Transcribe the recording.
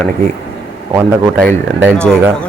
100కు dial చేయగా.